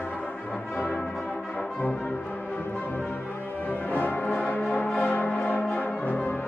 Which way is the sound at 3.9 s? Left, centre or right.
Left.